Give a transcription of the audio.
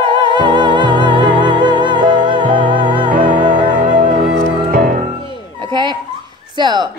Okay, so.